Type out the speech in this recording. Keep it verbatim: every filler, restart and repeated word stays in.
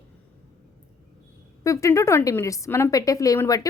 Fifteen to twenty minutes మనం పెట్టే ఫ్లేమ్ని బట్టి.